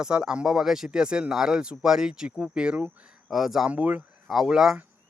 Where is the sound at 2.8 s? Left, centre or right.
Right.